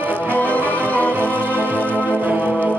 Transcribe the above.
(no speech)